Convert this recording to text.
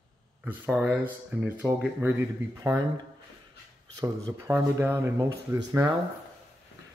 As far as, and it's all getting ready to be primed. So there's a primer down in most of this now.